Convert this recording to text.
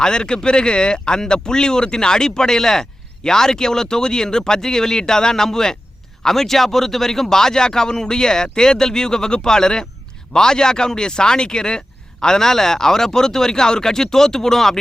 அதற்கு பிறகு அந்த புள்ளி விவரத்தின் அடிப்படையில் யாருக்கு எவ்வளோ தொகுதி என்று பத்திரிகை வெளியிட்டால் தான் நம்புவேன். அமித்ஷா பொறுத்த வரைக்கும் பாஜகவினுடைய தேர்தல் வியூக வகுப்பாளர், பாஜகவினுடைய சாணிக்கர். அதனால் அவரை பொறுத்த வரைக்கும் அவர் கட்சி தோற்று போடும்.